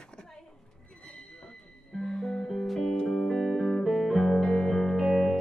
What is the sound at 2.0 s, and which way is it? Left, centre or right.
Music, centre.